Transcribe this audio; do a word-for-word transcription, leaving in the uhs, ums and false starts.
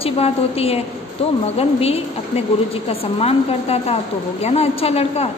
बात होती है। तो मगन भी अपने गुरुजी का सम्मान करता था, तो हो गया ना अच्छा लड़का।